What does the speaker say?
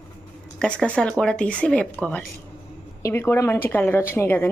గసగసాలు కూడా తీసి వేపుకోవాలి. ఇవి కూడా మంచి కలర్ వచ్చినాయి కదండి.